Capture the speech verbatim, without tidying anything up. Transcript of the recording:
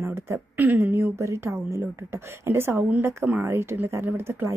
അവിടുത്തെ ന്യൂബറി ടൗണിലോട്ട് കേട്ടോ. എന്റെ സൗണ്ടൊക്കെ മാറിയിട്ടുണ്ട്, കാരണം ഇവിടുത്തെ ക്ലൈ.